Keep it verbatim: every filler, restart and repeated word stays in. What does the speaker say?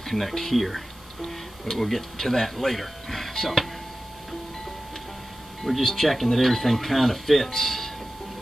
Connect here, but we'll get to that later. So we're just checking that everything kind of fits.